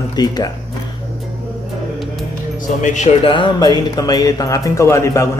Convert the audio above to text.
Mantika. So make sure na mainit na mainit ang ating kawali bago.